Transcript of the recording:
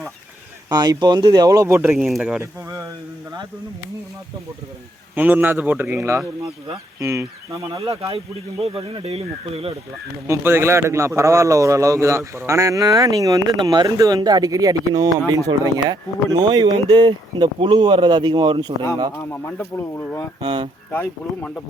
இப்போ வந்து இது எவ்வளோ போட்டிருக்கீங்க இந்த காடு? இப்போ இந்த நாற்று வந்து 300 நாற்று தான் போட்டிருக்கிறேங்க. 300 நாற்று போட்டிருக்கீங்களா? 300 நாற்று தான். நம்ம நல்லா காய் பிடிக்கும் போது பார்த்தீங்கன்னா டெய்லி 30 கிலோ எடுக்கலாம். இந்த 30 கிலோ எடுக்கலாம், பரவாயில்ல ஓரளவுக்கு தான். ஆனால் என்னன்னா நீங்கள் வந்து இந்த மருந்து வந்து அடிக்கடி அடிக்கணும் அப்படின்னு சொல்கிறீங்க. நோய் வந்து இந்த புழு வர்றது அதிகமாக வரும்னு சொல்கிறீங்களா? ஆமாம், மண்டை புழு உழுவும், காய் புழு, மண்டை.